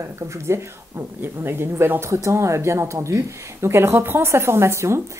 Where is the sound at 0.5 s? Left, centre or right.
Right.